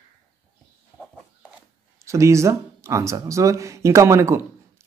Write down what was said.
So this is the answer. So ఇంకా మనకు